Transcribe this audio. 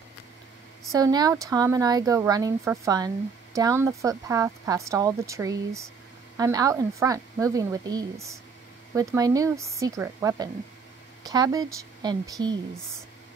So now Tom and I go running for fun, down the footpath past all the trees. I'm out in front, moving with ease, with my new secret weapon, cabbage and peas.